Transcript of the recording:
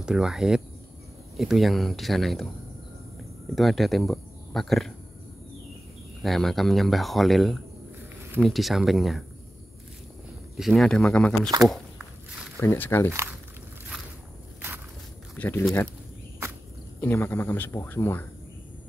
Abdul Wahid itu yang di sana itu. Itu ada tembok pagar. Nah, makamnya Mbah Khalil ini di sampingnya. Di sini ada makam-makam sepuh banyak sekali. Bisa dilihat. Ini makam-makam sepuh semua.